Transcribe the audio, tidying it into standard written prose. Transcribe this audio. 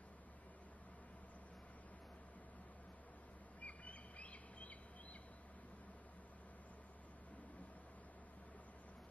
(no speech)